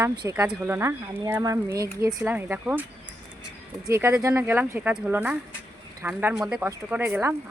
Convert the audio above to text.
সে কাজ হলো না। আমি আর আমার মেয়ে গিয়েছিলাম, এই দেখো যে কাজের জন্য গেলাম সে কাজ হলো না। ঠান্ডার মধ্যে কষ্ট করে গেলাম।